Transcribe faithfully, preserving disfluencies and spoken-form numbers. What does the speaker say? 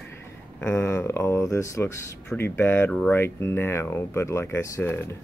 Uh, although this looks pretty bad right now, but like I said,